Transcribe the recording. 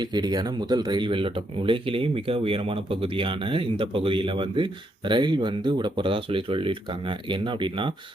இடையான முதல் ரயில் வெள்ளோட்டம். உலகிலேயே மிக உயரமான பகுதியான இந்த பகுதியில் வந்து ரயில் வந்து விட போகிறதா சொல்லியிருக்காங்க. என்ன அப்படின்னா,